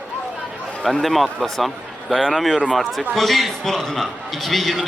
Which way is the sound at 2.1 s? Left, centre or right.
Centre.